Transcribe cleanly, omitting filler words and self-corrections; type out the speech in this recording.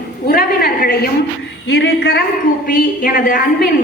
உறவினர்களையும் இரு கரம் கூப்பி எனது அன்பின்.